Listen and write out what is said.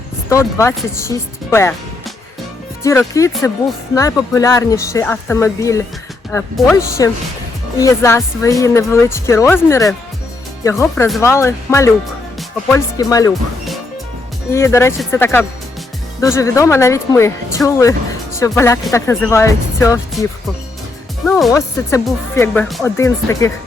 126P. В ті роки це був найпопулярніший автомобіль Польщі, і за свої невеличкі розміри його прозвали Малюк, по-польськи Малюх. І, до речі, це така дуже відома, навіть ми чули, що поляки так називають цю автівку. Ну, ось це був якби один з таких.